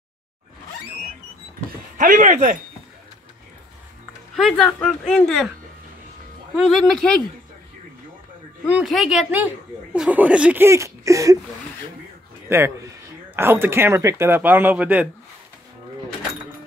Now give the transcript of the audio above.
Happy birthday! Where's that in there? Where's my cake? Where's my cake, Anthony? Where's your cake? There. I hope the camera picked that up. I don't know if it did.